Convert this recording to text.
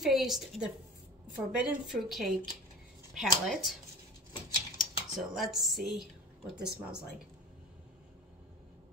Faced the Forbidden Fruitcake palette. So let's see what this smells like.